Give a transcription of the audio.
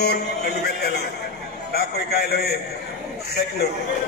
No Nouvel Élan ndaa koy ka i leye xeƴna.